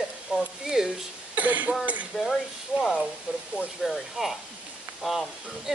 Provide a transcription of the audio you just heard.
Or fuse that burns very slow, but of course very hot.